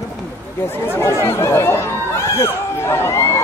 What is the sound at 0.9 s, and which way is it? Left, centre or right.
Speech, left.